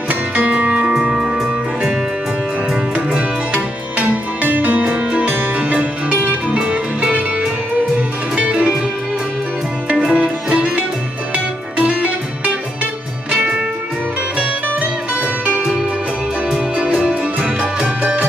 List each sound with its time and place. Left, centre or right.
0.1 s music: right
3.2 s music: right
8.4 s music: right
10.1 s music: right
13.3 s music: right
16.5 s music: right
16.9 s music: centre